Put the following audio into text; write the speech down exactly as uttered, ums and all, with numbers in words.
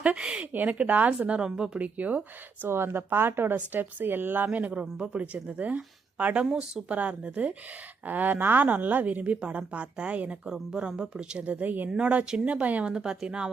எனக்கு டான்ஸ்னால் ரொம்ப பிடிக்கும். ஸோ அந்த பாட்டோட ஸ்டெப்ஸு எல்லாமே எனக்கு ரொம்ப பிடிச்சிருந்தது. படமும் சூப்பராக இருந்தது. நான் நல்லா விரும்பி படம் பார்த்தேன். எனக்கு ரொம்ப ரொம்ப பிடிச்சிருந்தது. என்னோட சின்ன பையன் வந்து பார்த்திங்கன்னா.